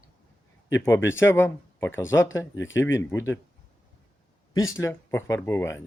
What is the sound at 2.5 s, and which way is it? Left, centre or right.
Speech, left.